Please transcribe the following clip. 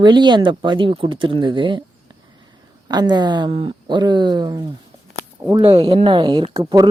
வெளியே அந்த பதிவு கொடுத்துருந்தது. அந்த ஒரு உள்ள என்ன இருக்குது பொருள்.